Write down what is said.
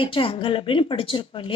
Right angle அப்படின்னு படிச்சிருக்கோம் இல்லையா?